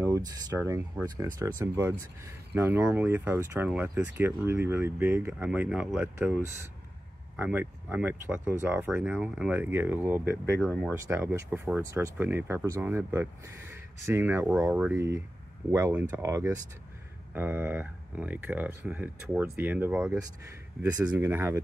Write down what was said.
Nodes starting where it's going to start some buds. Now normally if I was trying to let this get really, really big, I might not let those, I might pluck those off right now and let it get a little bit bigger and more established before it starts putting any peppers on it. But seeing that we're already well into August, towards the end of August, this isn't going to have a